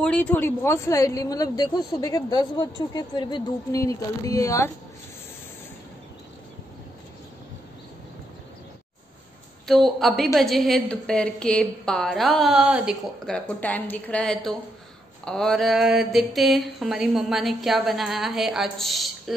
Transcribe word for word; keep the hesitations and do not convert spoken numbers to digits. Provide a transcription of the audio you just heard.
थोड़ी थोड़ी बहुत स्लाइटली, मतलब देखो सुबह के दस बज चुके फिर भी धूप नहीं निकल रही है यार। तो अभी बजे है दोपहर के बारह, देखो अगर आपको टाइम दिख रहा है तो। और देखते हैं हमारी मम्मा ने क्या बनाया है आज।